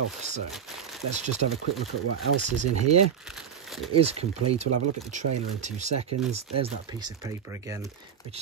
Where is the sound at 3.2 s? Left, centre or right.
Centre.